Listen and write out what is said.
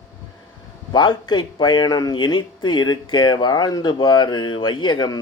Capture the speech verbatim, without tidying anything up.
வாழ்க்கைப் பயணம் இனித்து இருக்க வாழ்ந்து பாரு வையகம்.